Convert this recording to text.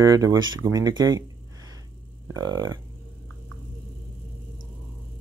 To wish to communicate.